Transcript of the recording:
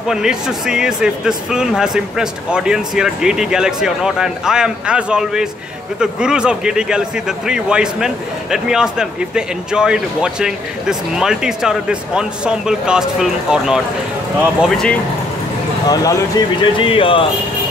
One needs to see is if this film has impressed audience here at Gaiety Galaxy or not, and I am, as always, with the gurus of Gaiety Galaxy, the three wise men. Let me ask them if they enjoyed watching this multi-star, this ensemble cast film or not. Bobby ji, Lalu ji, Vijay ji,